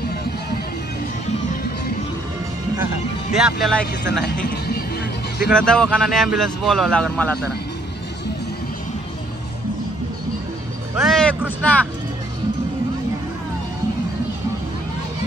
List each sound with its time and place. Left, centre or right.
3.3 s speech: centre
4.2 s speech: left
5.5 s speech: centre
11.0 s speech: centre